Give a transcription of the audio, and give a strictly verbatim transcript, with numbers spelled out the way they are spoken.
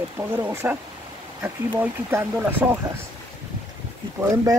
Poderosa. Aquí voy quitando las hojas y pueden ver.